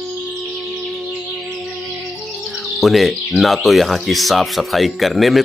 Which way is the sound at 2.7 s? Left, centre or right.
Centre.